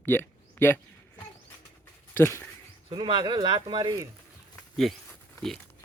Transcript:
ये ये, चल. सुनू, मागणं लात मारील. ये ये.